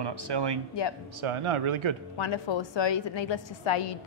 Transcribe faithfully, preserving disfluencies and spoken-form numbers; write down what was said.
Not selling. Yep. So no, really good. Wonderful. So is it needless to say you